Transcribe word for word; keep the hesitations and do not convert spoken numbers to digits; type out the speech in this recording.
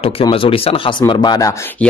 Matokeo mazuri sana hasa mara baada ya.